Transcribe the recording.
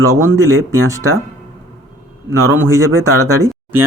লবণ দিলে পেঁয়াজটা নরম হয়ে যাবে তাড়াতাড়ি।